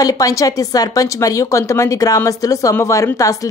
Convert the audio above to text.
పంచాయతీ సర్పంచ్ మరియు కొంతమంది గ్రామస్తులు సోమవారం తహసీల్దార్.